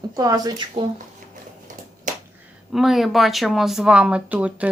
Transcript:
Указочку. Ми бачимо з вами тут.